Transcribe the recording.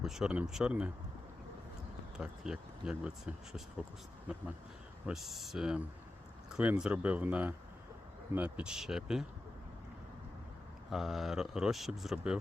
Чорним в чорне. Так, як би це щось фокус нормально. Ось клин зробив на підщепі, а розщеп зробив.